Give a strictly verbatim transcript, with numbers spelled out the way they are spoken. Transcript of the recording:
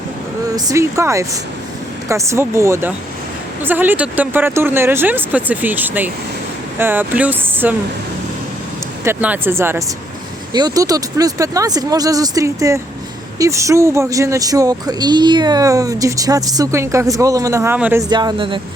Е, Свій кайф, така свобода. Ну, взагалі тут температурний режим специфічний, е, плюс ем, п'ятнадцять зараз. І отут от в плюс п'ятнадцять можна зустріти і в шубах жіночок, і е, дівчат в суконьках з голими ногами роздягнених.